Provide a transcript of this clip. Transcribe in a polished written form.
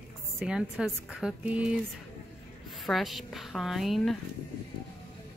Santa's cookies, fresh pine.